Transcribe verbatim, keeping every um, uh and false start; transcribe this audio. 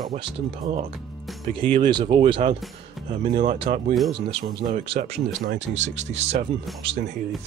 At Weston Park. Big Healeys have always had uh, Minilite type wheels, and this one's no exception. This nineteen sixty-seven Austin Healey.